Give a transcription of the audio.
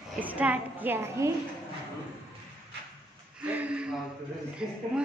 Start किया है।